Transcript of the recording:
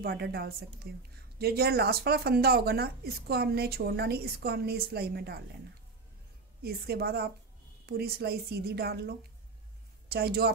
Border डाल सकते हो। जो जो लास्ट वाला फंदा होगा ना, इसको हमने छोड़ना नहीं, इसको हमने इस सिलाई में डाल लेना। इसके बाद आप पूरी सिलाई सीधी डाल लो, चाहे जो।